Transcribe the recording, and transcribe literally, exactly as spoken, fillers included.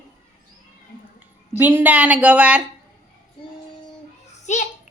ભીંડા અને ગવાર? સી.